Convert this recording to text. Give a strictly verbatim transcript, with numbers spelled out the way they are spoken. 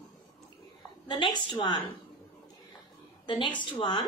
The next one. The next one.